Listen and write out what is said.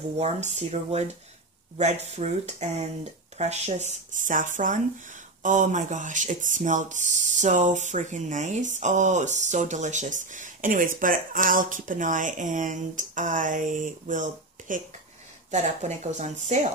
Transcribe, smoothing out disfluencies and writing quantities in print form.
Warm cedarwood, red fruit, and precious saffron. Oh my gosh, it smelled so freaking nice. Oh, so delicious. Anyways, but I'll keep an eye and I will pick that up when it goes on sale.